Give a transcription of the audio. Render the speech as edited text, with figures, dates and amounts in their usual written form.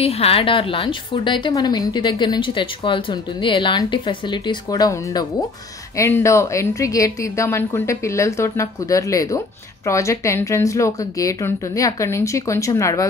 We had our lunch. Food అయితే మనం ఇంటి దగ్గర నుంచి తెచ్చుకోవాల్సి ఉంటుంది, ఎలాంటి ఫెసిలిటీస్ కూడా ఉండవు. And entry gate తీద్దాం అనుకుంటే పిల్లలతో నాకు కుదరలేదు. ప్రాజెక్ట్ ఎంట్రన్స్లో ఒక గేట్ ఉంటుంది, అక్కడ నుంచి కొంచెం నడవాల్సి.